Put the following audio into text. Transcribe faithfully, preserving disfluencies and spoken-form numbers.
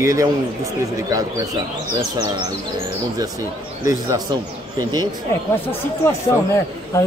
Ele é um dos prejudicados com essa, com essa, vamos dizer assim, legislação pendente? É, com essa situação, né?